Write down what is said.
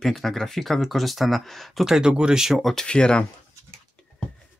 Piękna grafika wykorzystana. Tutaj do góry się otwiera.